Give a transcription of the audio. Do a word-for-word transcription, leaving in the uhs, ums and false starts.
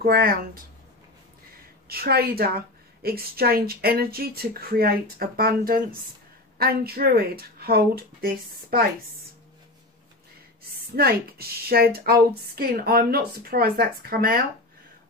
Ground. Trader, exchange energy to create abundance. And Druid, hold this space. Snake, shed old skin. I'm not surprised that's come out.